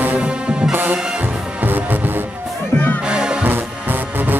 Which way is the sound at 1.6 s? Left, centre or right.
Right.